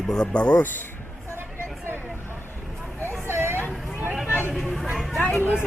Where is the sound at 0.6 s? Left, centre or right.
Left.